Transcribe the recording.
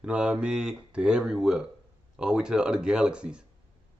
You know what I mean? To everywhere. All the way to the other galaxies.